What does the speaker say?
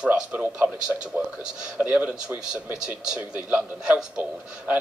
For us, but all public sector workers. And the evidence we've submitted to the London Health Board and